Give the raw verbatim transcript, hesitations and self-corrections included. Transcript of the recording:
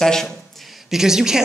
Special because you can't.